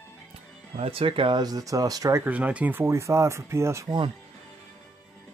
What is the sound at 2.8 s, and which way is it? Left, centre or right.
Speech, right.